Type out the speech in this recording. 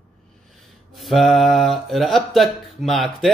فرقبتك مع كتافك.